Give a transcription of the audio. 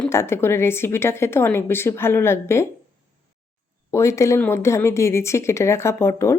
তাতে করে রেসিপিটা খেতে অনেক বেশি ভালো লাগবে। ওই তেলের মধ্যে আমি দিয়ে দিচ্ছি কেটে রাখা পটল।